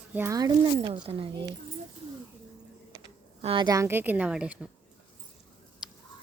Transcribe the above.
యాడుందని తాగుతున్నావి? ఆ జాంకాయ కింద పడేసినావు.